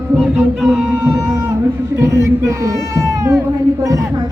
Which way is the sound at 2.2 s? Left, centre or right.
Right.